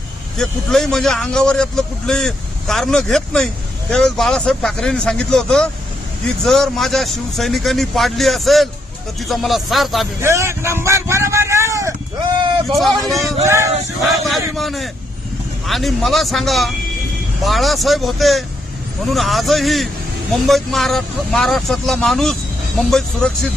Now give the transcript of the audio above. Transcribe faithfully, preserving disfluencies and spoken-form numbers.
ते कुठलंही म्हणजे अंगावर यातलं कुठलंही कारण घेत नाही. त्यावेळेस बाळासाहेब ठाकरेंनी सांगितलं होतं की जर माझ्या शिवसैनिकांनी पाडली असेल तर तिचा मला सार्थ अभिमान, एक नंबर, बरोबर आहे. तिचा मला सार्थ अभिमान आहे. आणि मला सांगा, बाळासाहेब होते म्हणून आजही मुंबईत महाराष्ट्र महाराष्ट्रातला माणूस मुंबईत सुरक्षित.